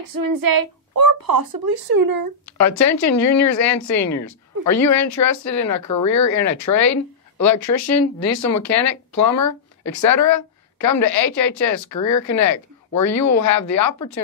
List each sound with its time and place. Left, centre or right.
0.1 s child singing: right
1.2 s speech: right
2.4 s speech: left